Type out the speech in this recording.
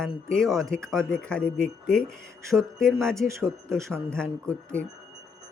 জানতে, অদেখারে দেখতে, সত্যের মাঝে সত্য সন্ধান করতে।